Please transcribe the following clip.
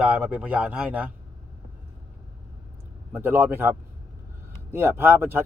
มาเป็นพยานให้นะ มันจะรอดไหมครับ เนี่ยภาพมันชัด